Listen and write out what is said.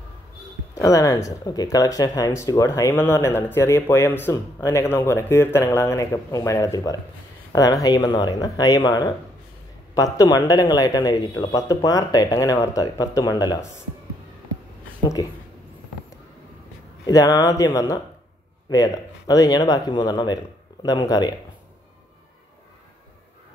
അതാണ് answer. Okay, collection of hymns to God. Hymn എന്ന് പറഞ്ഞാൽ എന്താണ്? ചെറിയ പോയംസും അതിനൊക്കെ നമുക്ക് പറയാം, കീർത്തനങ്ങൾ അങ്ങനെയൊക്കെ നമുക്ക് മലയാളത്തിൽ പറയാം. അതാണ് ഹൈം എന്ന് പറയുന്നത്. ഹൈമാണ് 10 മണ്ഡലങ്ങളായിട്ടാണ് എഴുതിയിട്ടുള്ളത്, 10 പാർട്ടായിട്ട്, അങ്ങനെ ഓർത്താൽ മതി, 10 മണ്ഡലാസ്. ഓക്കെ, ഇതാണ് ആദ്യം വന്ന വേദം. അത് കഴിഞ്ഞാണ് ബാക്കി മൂന്നെണ്ണം വരുന്നത്, അത് നമുക്കറിയാം.